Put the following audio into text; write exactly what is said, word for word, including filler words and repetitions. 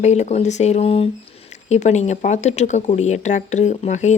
மொபைலுக்கு வந்து சேரும். இப்போ நீங்கள் பார்த்துட்ருக்கக்கூடிய டிராக்டரு மகே.